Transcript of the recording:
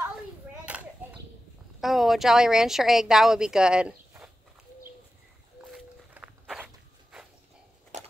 Jolly Rancher egg. Oh, a Jolly Rancher egg. That would be good.